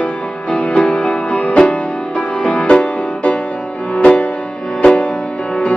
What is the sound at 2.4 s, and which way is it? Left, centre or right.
Music, centre.